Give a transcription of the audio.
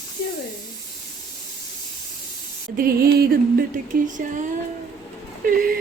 আরে গন্ধটা কি।